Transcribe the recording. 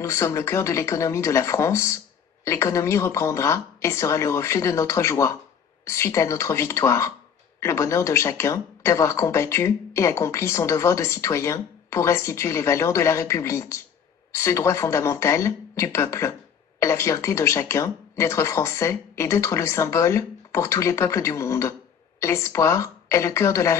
Nous sommes le cœur de l'économie de la France. L'économie reprendra et sera le reflet de notre joie. Suite à notre victoire. Le bonheur de chacun, d'avoir combattu et accompli son devoir de citoyen pour restituer les valeurs de la République. Ce droit fondamental du peuple. La fierté de chacun d'être français et d'être le symbole pour tous les peuples du monde. L'espoir est le cœur de la